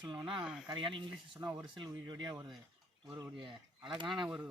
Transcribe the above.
சொல்லணும்னா கரையான இங்கிலீஷ் சொன்னால் ஒரு செல் உயிரோடைய ஒரு அழகான ஒரு.